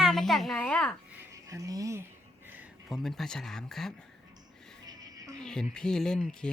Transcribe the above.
มาจากไหนอ่ะ อันนี้ ผมเป็นปลาฉลามครับ เห็นพี่เล่นเกม